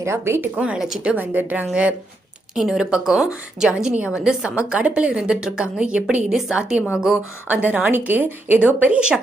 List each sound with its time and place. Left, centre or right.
0.0 s speech: right
0.5 s speech: right
2.6 s a woman's voice: centre
6.2 s a woman's voice: centre
7.4 s a woman's voice: right; by 9.2 s centre